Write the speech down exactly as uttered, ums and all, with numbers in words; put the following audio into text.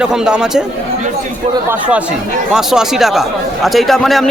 এরকম দাম আছে? পড়বে পাঁচশো আশি। পাঁচশো আশি টাকা। আচ্ছা, এটা মানে আপনি।